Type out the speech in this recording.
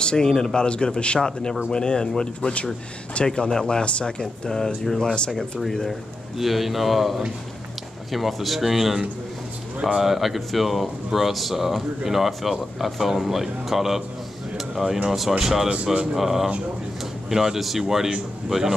Seen and about as good of a shot that never went in. What's your take on that last second, your last second three there? Yeah, I came off the screen and I could feel Bruss. I felt him like caught up. So I shot it, but I did see Whitey, but.